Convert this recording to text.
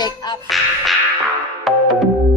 Check up.